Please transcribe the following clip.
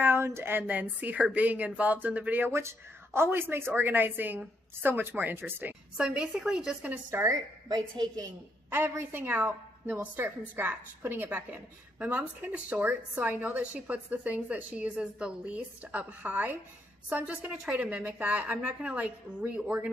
And then see her being involved in the video, which always makes organizing so much more interesting. So I'm basically just gonna start by taking everything out, and then we'll start from scratch, putting it back in. My mom's kind of short, so I know that she puts the things that she uses the least up high. So I'm just gonna try to mimic that. I'm not gonna like reorganize.